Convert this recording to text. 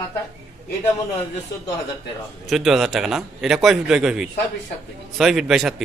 এটা মনে হয় যে 14,000 টাকা হবে। 14,000 টাকা না? এটা কয় ফিট বাই কয় fit? 6 fit 7 fit. 6 feet by 7 fit.